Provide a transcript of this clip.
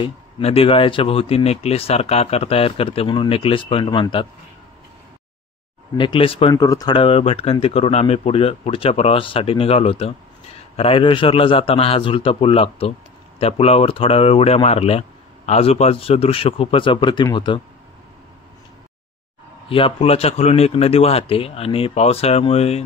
नदी गळ्याच्या भोवती नेकलेस सारखा आकार तयार करते म्हणून नेकलेस पॉईंट म्हणतात. नेकलेस पॉईंटवर थोडा वेळ भटकंती करून आम्ही पुढच्या प्रवासासाठी निघालो होतो. रायरेश्वरला जाताना हा झुलता पूल लागतो. त्या पुलावर थोडा वेळ उड्या मारल्या. आजूबाजूचं दृश्य खूपच अप्रतिम होतं. या पुलाच्या खालून एक नदी वाहते आणि पावसाळ्यामुळे.